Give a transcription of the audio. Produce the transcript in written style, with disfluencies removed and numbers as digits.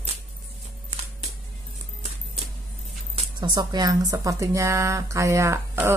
Sosok yang sepertinya kayak